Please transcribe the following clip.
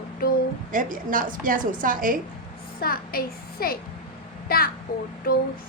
တိုး အဲနောက်ပြန်ဆိုစအိတ် စအိတ်စိတ်တအိုတိုး။